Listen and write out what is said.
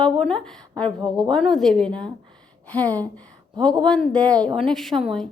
পাবো না আর ভগবানও দেবে না। হ্যাঁ, ভগবান দেয় অনেক সময়।